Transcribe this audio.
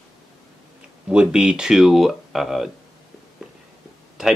would be to type